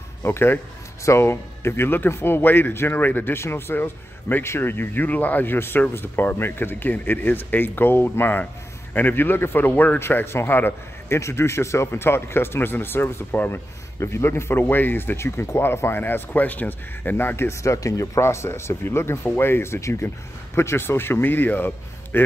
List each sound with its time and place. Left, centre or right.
0.2 s speech: left
3.3 s speech: left
9.9 s speech: left
11.1 s speech: left
13.9 s speech: left
16.0 s speech: left
17.6 s speech: left